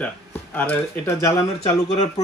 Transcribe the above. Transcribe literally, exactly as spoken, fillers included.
আর এটা জ্বালানোর চালু করার।